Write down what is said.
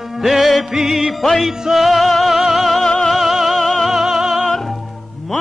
De pi paițar.